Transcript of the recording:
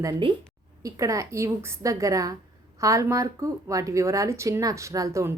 ఉందండి. ఇక్కడ ఈ బుక్స్ దగ్గర హాల్ మార్కు వాటి వివరాలు చిన్న అక్షరాలతో.